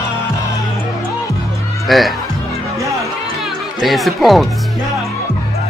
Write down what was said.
É. Tem esse ponto.